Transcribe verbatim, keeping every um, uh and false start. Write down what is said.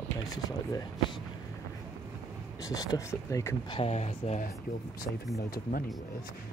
Places like this. It's the stuff that they compare their you're saving loads of money with.